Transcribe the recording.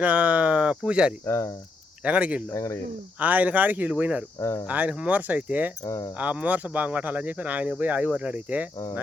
పూజారి వెంకటగిరిలో. ఆయన కాడికి వీళ్ళు పోయినారు. ఆయన మోర్స అయితే ఆ మోర్స బాగా కొట్టాలని చెప్పి ఆయన పోయి అయ్యవారిని అడిగితే.